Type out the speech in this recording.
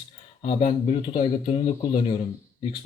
Ha, ben Bluetooth aygıtlarını da kullanıyorum.